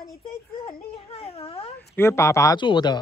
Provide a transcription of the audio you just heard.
你这只很厉害吗？因为爸爸做的。